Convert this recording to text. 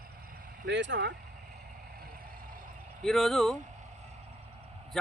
ఈరోజు.